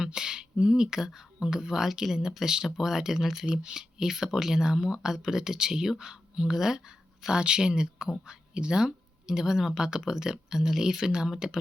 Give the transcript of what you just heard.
இன்னைக்கு உங்கள் வாழ்க்கையில் என்ன பிரச்சனை, போராட்டம் இருந்தாலும் சரி, ஏசப்பாவுடைய நாமம் அற்புதத்தை செய்யும், உங்களை சாட்சியாக நிற்கும். இதுதான் இந்த வாரம் நம்ம பார்க்க போகிறது. அதனால இயேசு நாமத்தை.